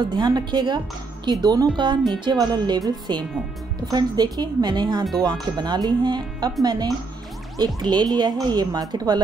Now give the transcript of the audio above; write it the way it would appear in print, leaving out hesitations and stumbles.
ध्यान रखिएगा कि दोनों का नीचे वाला लेवल सेम हो। तो फ्रेंड्स देखिए, मैंने यहाँ दो आंखें बना ली हैं। अब मैंने एक क्ले लिया है, ये मार्केट वाला।